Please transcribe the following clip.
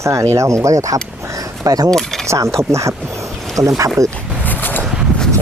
ษณะนี้แล้วผมก็จะทับ ไปทั้งหมด 3 ทบนะครับ ก็เริ่มพับเลย